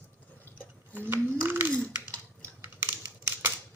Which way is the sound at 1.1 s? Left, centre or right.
Right.